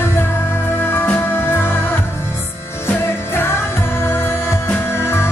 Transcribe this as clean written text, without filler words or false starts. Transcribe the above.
Nas, czeka nas.